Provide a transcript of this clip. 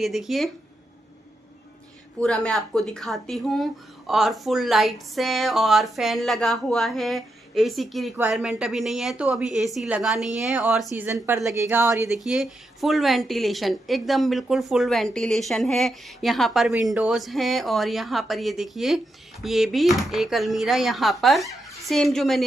ये देखिए पूरा मैं आपको दिखाती हूँ। और फुल लाइट्स हैं और फैन लगा हुआ है। एसी की रिक्वायरमेंट अभी नहीं है तो अभी एसी लगा नहीं है और सीज़न पर लगेगा। और ये देखिए फुल वेंटिलेशन, एकदम बिल्कुल फुल वेंटिलेशन है। यहाँ पर विंडोज़ हैं और यहाँ पर ये देखिए ये भी एक अलमीरा यहाँ पर सेम जो मैंने।